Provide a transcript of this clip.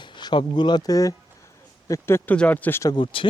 সবগুলাতে একটু একটু যাওয়ার চেষ্টা করছি।